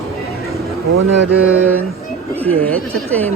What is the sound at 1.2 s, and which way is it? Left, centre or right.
Mantra, right.